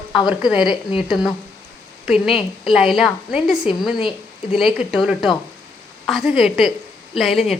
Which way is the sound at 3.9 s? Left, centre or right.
Left.